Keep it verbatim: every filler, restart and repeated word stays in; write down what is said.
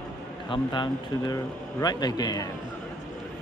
Come down to the right again.